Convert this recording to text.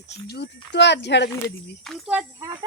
জুতো আর ঝেড়ে ধরে দিবি। জুতো আর ঝাঁটা।